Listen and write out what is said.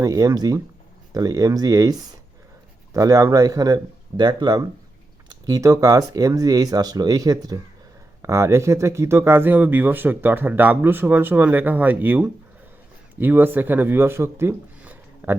MG, তাহলে MGH. তাহলে আমরা এখানে দেখলাম কৃত কাজ এমজিএইচ আসলো এই ক্ষেত্রে। আর এক্ষেত্রে কৃত কাজই হবে বিভব শক্তি, অর্থাৎ ডাব্লু সমান সমান লেখা হয় you, you আছে এখানে বিভব শক্তি, আর।